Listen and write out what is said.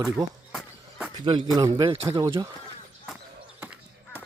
그리고 비둘기는 매일 찾아오죠.